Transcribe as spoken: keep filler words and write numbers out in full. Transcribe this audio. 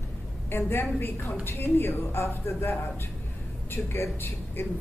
And then we continue after that to get involved.